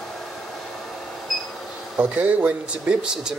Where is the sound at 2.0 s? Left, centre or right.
Centre.